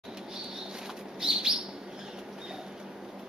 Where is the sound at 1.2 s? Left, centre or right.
Centre.